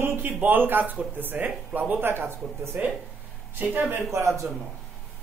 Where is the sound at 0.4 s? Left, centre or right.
Right.